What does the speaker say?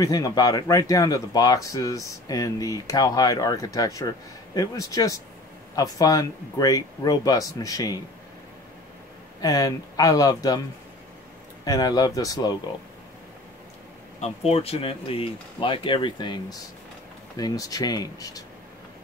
Everything about it, right down to the boxes and the cowhide architecture. It was just a fun, great, robust machine. And I loved them, and I love this logo. Unfortunately, like everything's, things changed.